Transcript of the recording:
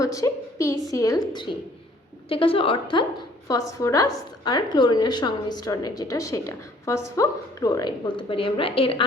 হচ্ছে PCl3, ঠিক আছে, অর্থাৎ ফসফরাস আর ক্লোরিনের সংমিশ্রণের যেটা, সেটা ফসফোক্লোরাইড বলতে পারি আমরা। এর